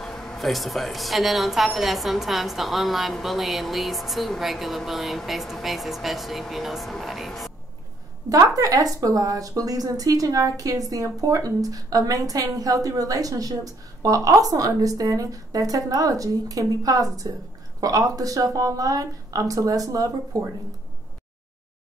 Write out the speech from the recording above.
face-to-face. And then on top of that, sometimes the online bullying leads to regular bullying face-to-face, especially if you know somebody. Dr. Espelage believes in teaching our kids the importance of maintaining healthy relationships while also understanding that technology can be positive. For Off the Shelf Online, I'm Celeste Love reporting.